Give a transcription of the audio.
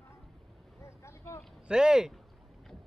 Sí.